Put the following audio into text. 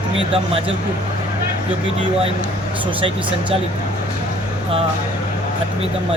આત્મીયધામ માંજલપુર યોગી divine society સંચાલિત આ આત્મીયધામ.